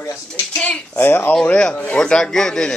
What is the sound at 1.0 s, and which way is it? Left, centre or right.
Speech, left.